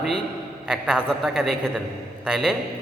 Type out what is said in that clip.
আপনি 1000 টাকা রেখে দেন, তাইলে।